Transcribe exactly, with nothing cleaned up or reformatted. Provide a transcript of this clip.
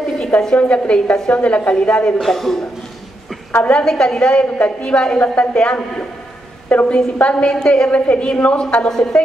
Certificación y acreditación de la calidad educativa. Hablar de calidad educativa es bastante amplio, pero principalmente es referirnos a los efectos.